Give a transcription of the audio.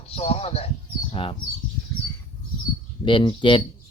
2นั่นแหละ ครับ เด่น7